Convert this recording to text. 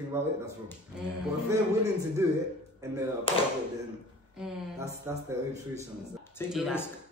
About it, that's wrong. But if they're willing to do it and they're a part of it, then that's their own choice. Do that. Take the risk.